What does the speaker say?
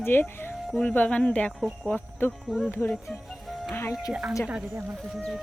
যে কুল বাগান দেখো কত কুল ধরেছে। আয় চুপচাপ।